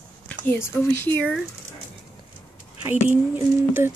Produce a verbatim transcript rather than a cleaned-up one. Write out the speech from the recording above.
He is over here, hiding in the